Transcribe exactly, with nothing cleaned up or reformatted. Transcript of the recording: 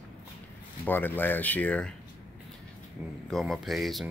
Bought it last year. Go on my page and